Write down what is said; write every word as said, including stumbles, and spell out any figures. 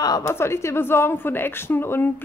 Was soll ich dir besorgen von Action und